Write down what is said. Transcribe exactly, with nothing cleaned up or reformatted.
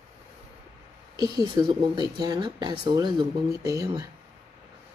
Ít khi sử dụng bông tẩy trang lắm, đa số là dùng bông y tế không à.